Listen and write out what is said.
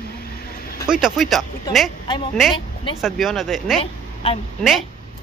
Fujto, fujto. Ne, Ajmo. Ne. Ne. Sad bi ona da je... Ne, Ajmo. Ne.